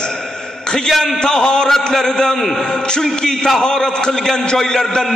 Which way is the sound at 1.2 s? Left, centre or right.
Left.